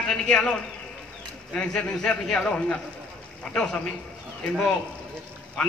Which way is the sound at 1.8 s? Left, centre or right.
Centre.